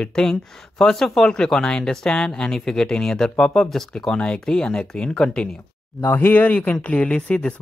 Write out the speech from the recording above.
Thing. First of all, click on I understand, and if you get any other pop-up, just click on I agree and agree and continue. Now here you can clearly see this.